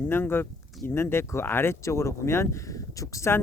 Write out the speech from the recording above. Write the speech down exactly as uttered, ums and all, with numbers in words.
있는 걸 있는데 그 아래쪽으로 보면 죽산.